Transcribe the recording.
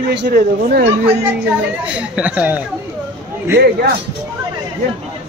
बेच रहे देखो ना, LV LV के। ये क्या ये?